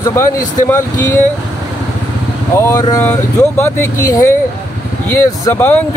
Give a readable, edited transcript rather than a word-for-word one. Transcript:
ज़बान इस्तेमाल की है और जो बातें की हैं, ये ज़बान।